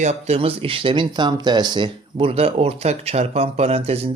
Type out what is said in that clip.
Yaptığımız işlemin tam tersi. Burada ortak çarpan parantezinde.